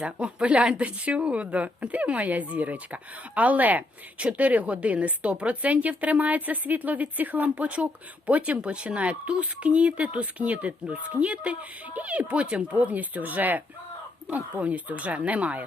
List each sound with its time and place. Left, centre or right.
0.0 s speech: right